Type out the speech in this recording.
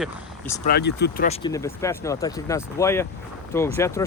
І справді тут трошки небезпечно, а так як нас двоє, то вже трошки.